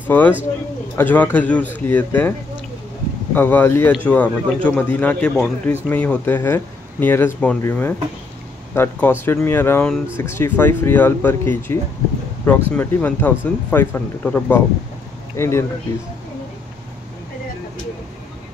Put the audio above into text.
First Ajwa खजूर लिए थे, अवाली अजवा, मतलब जो मदीना के बाउंड्रीज़ में ही होते हैं, नियरेस्ट बाउंड्री में। That costed me around 65 riyal per kg, approximately 1500 और above Indian rupees.